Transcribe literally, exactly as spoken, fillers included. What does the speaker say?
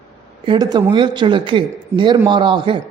எடுத்த முயற்சிகளுக்கு நேர்மாறாக.